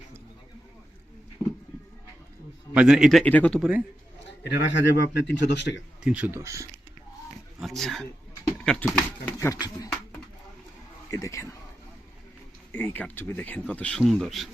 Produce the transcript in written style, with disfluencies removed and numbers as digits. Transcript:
ভাইজান, এটা কত পড়ে? এটা রাখা যাবে আপনার 310 টাকা। 310। আচ্ছা, কারচুপি, কারচুপি। এ দেখেন, এই কারচুপি দেখেন কত সুন্দর।